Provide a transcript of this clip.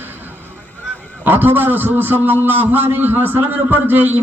অথবা রাসূল সাল্লাল্লাহু আলাইহি ওয়াসাল্লামের উপর যে।